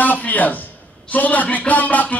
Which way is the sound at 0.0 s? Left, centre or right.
Left.